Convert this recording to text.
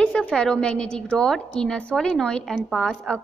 Place a ferromagnetic rod in a solenoid and pass a